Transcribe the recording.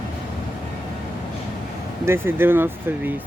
10,98.